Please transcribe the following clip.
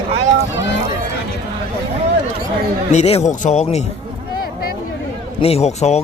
นี่ได้ 62 นี่ นี่ 62